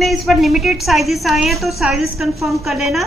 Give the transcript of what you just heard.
इस बार limited sizes आए हैं तो साइजेस कंफर्म कर लेना।